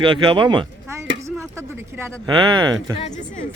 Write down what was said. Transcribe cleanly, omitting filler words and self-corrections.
Akraba mı? Hayır, bizim altta duruyor, kirada duruyor. He. Kiracısınız.